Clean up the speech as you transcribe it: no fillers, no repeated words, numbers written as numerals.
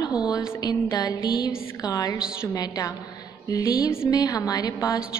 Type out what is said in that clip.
Holes in the leaves called stomata. Leaves में हमारे पास।